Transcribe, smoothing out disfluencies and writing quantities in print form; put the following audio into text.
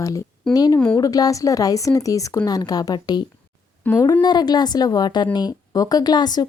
నేను 3 గ్లాసుల రైస్ని తీసుకున్నాను కాబట్టి 3.5 గ్లాసుల వాటర్ని 1 గ్లాసు.